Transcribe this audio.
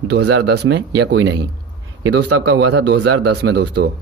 2010 में या कोई नहीं? ये दोस्तों आपका हुआ था 2010 में दोस्तों।